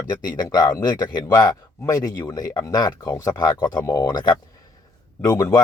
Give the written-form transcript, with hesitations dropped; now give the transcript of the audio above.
ญัตติดังกล่าวเนื่องจากเห็นว่าไม่ได้อยู่ในอำนาจของสภากทมนะครับ ดูเหมือนว่า